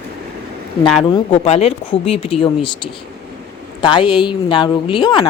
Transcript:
নাড়ু গোপালের খুবই প্রিয় মিষ্টি, তাই এই নাড়ুগুলিও আনা।